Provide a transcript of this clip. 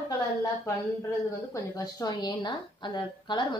கலரில் பண்ணுறது வந்து கொஞ்சம் கஷ்டம். ஏன்னா அந்த கலர் வந்து